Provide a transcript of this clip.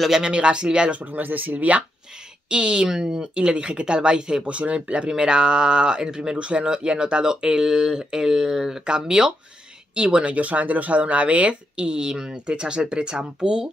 Lo vi a mi amiga Silvia de los perfumes de Silvia y le dije: ¿qué tal va? Y dice: pues yo en el primer uso ya he notado el cambio. Y bueno, yo solamente lo he usado una vez y te echas el pre-champú.